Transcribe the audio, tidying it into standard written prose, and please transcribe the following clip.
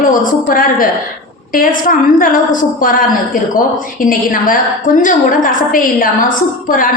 ஒரு சூப்பராக இருக்குது. டேஸ்ட்டும் அந்த அளவுக்கு சூப்பராக இருக்கும். இன்றைக்கி நம்ம கொஞ்சம் கூட கசப்பே இல்லாமல் சூப்பரான.